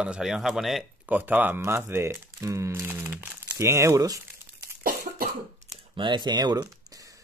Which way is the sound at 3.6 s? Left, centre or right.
Right.